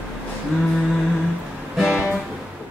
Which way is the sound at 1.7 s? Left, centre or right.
Centre.